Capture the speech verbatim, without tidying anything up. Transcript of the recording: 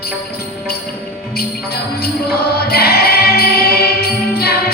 ಲಂಬೋದರನೇ.